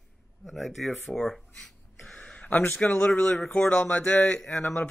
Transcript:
An idea for. I'm just going to literally record all my day, and I'm going to